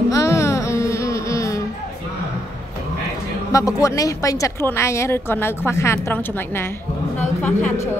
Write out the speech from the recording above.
អឺមកប្រកួតនេះពេញចិត្តខ្លួនឯងឬក៏នៅខ្វះខាតត្រង់ចំណុចណា? នៅខ្វះខាតច្រើន។